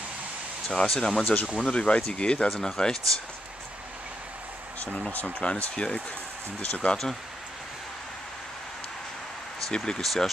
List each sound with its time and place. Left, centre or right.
0.7 s speech: centre
5.1 s speech: left
9.8 s speech: centre
10.0 s speech: centre